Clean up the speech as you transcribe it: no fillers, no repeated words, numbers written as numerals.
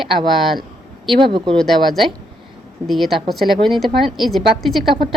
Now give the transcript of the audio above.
আবার এভাবে করে দেওয়া যায়, দিয়ে তারপর সেলাই করে নিতে পারেন। এই যে বাড়তি যে কাপড়টা।